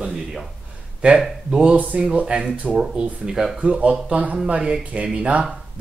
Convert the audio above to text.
일이요. That no single ant or wolf니까요. 그 어떤 한 마리의 개미나.